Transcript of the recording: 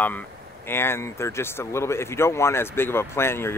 And they're just a little bit, if you don't want as big of a plant in your